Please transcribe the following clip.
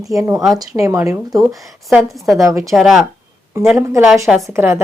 ಆಚರಣೆ ಮಾಡಿರುವುದು ಸಂತಸದ ವಿಚಾರ. ನೆಲಮಂಗಲ ಶಾಸಕರಾದ.